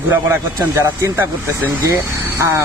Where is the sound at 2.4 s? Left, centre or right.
Right.